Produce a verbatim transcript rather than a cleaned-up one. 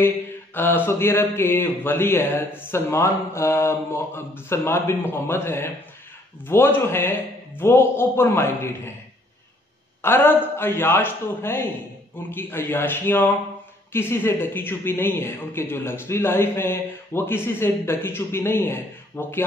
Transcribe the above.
Saudi अरब के वली अहद सलमान सलमान बिन मोहम्मद हैं, वो जो हैं वो ओपन माइंडेड हैं। अरब अयाश तो हैं ही, उनकी अयाशियाँ किसी से ढकी छुपी नहीं है, उनके जो लग्जरी लाइफ है वो किसी से ढकी छुपी नहीं है। वो क्या।